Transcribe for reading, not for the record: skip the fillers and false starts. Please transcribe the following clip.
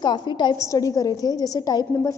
काफ़ी type study करे थे, जैसे टाइप नंबर।